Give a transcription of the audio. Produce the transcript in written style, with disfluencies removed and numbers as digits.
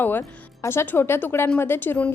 अशा छोट्या तुकड्यांमध्ये चिरून.